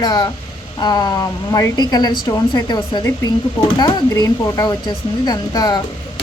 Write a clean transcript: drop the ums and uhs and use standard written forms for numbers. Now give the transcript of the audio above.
Multi colour stones అయితే వస్తుంది. Pink పోటా, గ్రీన్ పోటా వచ్చేస్తుంది. ఇదంతా.